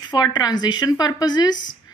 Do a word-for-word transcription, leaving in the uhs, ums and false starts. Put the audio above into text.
For transition purposes.